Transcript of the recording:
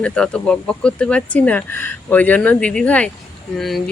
তত বক বক করতে পারছি না, ওই জন্য দিদিভাই।